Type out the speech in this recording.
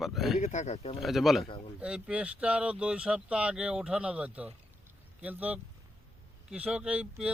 আচ্ছা বলেন। এই পেঁয়াজটা আরো 2 সপ্তাহ আগে ওঠানো যেত, কিন্তু কৃষক এই পেঁয়াজ।